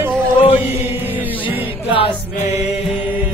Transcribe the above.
O iwui classmate.